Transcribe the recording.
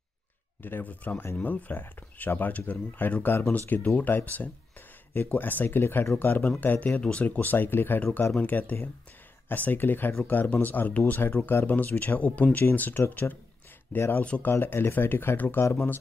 Derived from animal fat. शाबाश जिगर। Hydrocarbons के दो टाइप्स हैं, एक को एसाइक्लिक हाइड्रोकार्बन कहते हैं, दूसरे को साइक्लिक हाइड्रोकार्बन कहते हैं। Acyclic hydrocarbons are those hydrocarbons which have open chain structure. They are also called aliphatic hydrocarbons.